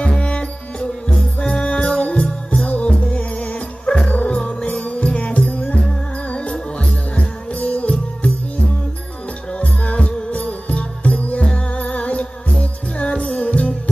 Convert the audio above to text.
หนุ่มสาวเฒ่าแก่พ่อแม่ทั้งหลาย อวยเลย ชาย หญิงโปรดฟัง บรรยายให้ฉัน